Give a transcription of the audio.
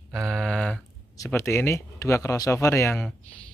Seperti ini, dua crossover yang